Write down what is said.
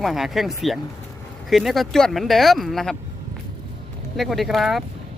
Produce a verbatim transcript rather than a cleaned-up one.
มาหาเครื่องเสียง คืนนี้ก็จวดเหมือนเดิมนะครับ เรียกสวัสดีครับ